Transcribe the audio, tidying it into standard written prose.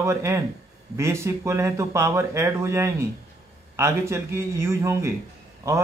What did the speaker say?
N, base equal है तो power add हो जाएंगी, आगे चल के यूज होंगे। और।